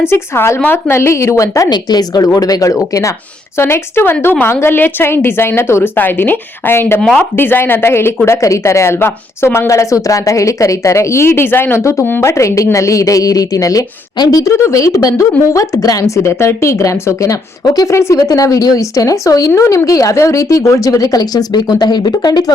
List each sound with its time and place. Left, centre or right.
0.0 s speech: left
2.1 s speech: left
3.6 s a woman's voice: left
6.0 s a woman's voice: left
8.4 s speech: left
11.8 s a woman's voice: left
14.5 s speech: left
19.5 s speech: left